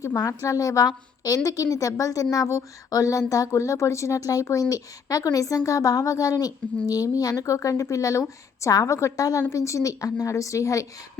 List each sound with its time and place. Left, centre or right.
0.2 s a woman's voice: left